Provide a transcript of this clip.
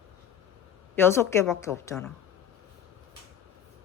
6개밖에 없잖아.